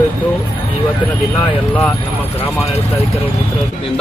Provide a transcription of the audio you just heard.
ಇದ್ದು ಇವತ್ತಿನ ದಿನ ಎಲ್ಲ ನಮ್ಮ ಗ್ರಾಮ ಆಡಳಿತಾಧಿಕಾರಿಗಳ ಮಿತ್ರರು.